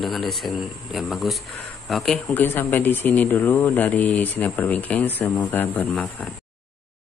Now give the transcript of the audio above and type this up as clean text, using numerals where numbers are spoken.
Dengan desain yang bagus. Oke, mungkin sampai di sini dulu dari Sniper Bingkeng, semoga bermanfaat.